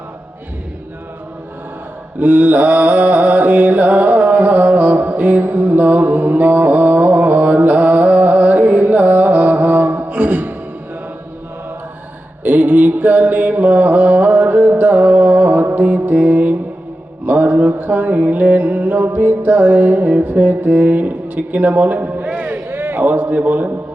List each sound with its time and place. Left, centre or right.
2.1 s mantra: right
12.5 s mantra: right
22.7 s a man's voice: right